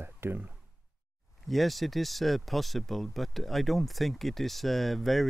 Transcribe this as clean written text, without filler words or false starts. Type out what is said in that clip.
dune? Yes, it is possible, but I don't think it is a very